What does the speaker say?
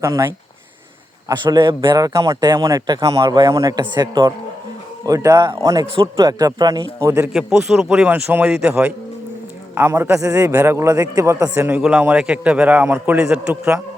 নাই। আসলে ভেড়ার খামারটা এমন একটা খামার বা এমন একটা সেক্টর, ওইটা অনেক ছোট্ট একটা প্রাণী, ওদেরকে প্রচুর পরিমাণ সময় দিতে হয়। আমার কাছে যে ভেড়াগুলো দেখতে পারতাছেন, ওইগুলো আমার এক একটা ভেড়া আমার কলিজার টুকরা।